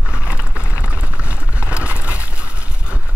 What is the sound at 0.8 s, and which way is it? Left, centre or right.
Clip-clop, centre.